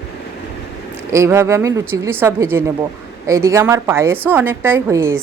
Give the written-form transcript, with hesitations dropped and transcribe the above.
এইভাবে আমি লুচিগুলি সব ভেজে নেব। এইদিকে আমার পায়েসও অনেকটাই হয়ে এসেছে।